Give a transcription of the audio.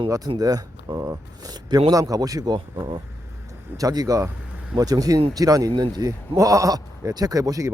것 같은데 병원 한번 가보시고 자기가 뭐 정신질환이 있는지 뭐 예, 체크해 보시기.